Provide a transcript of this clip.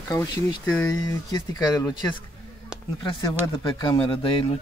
Că au și niște chestii care lucesc. Nu prea se văd pe cameră, dar ei.